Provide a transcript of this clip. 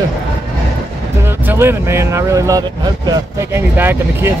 to living, man, and I really love it. And hope to take Amy back and the kids.